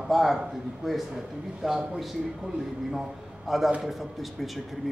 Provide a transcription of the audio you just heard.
Parte di queste attività poi si ricolleghino ad altre fattispecie criminali.